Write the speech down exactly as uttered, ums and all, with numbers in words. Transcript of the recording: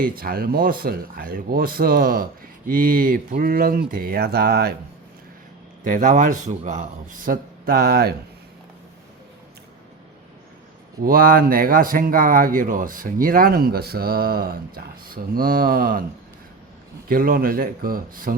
잘못을 알고서 이 불능대야다. 대답할 수가 없었다. 우와, 내가 생각하기로 성이라는 것은, 자, 성은 결론을 내, 그 성.